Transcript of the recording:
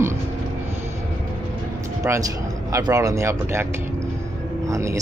I brought on the upper deck on the